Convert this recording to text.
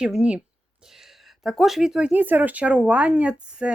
Ні. Також відповідь ні — це розчарування, це.